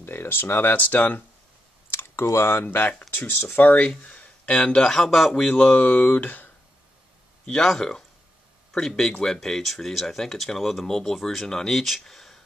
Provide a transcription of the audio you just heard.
Data. So now that's done. Go on back to Safari, and how about we load Yahoo? Pretty big web page for these, I think. It's going to load the mobile version on each.